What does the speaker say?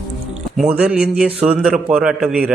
முதல் இந்திய சுதந்திர போராட்ட வீரர்.